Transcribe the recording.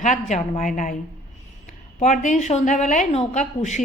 জন্মায় নাই। পরদিন সন্ধ্যাবেলায় নৌকা কুশি।